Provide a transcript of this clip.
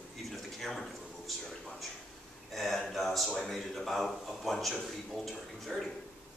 Even if the camera never moves very much. And so I made it about a bunch of people turning 30.